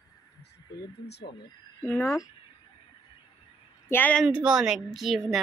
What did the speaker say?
Jest tylko jeden dzwonek. No. Jeden dzwonek, dziwne.